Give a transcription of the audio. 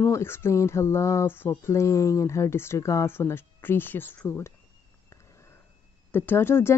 Explained her love for playing and her disregard for nutritious food. The turtle.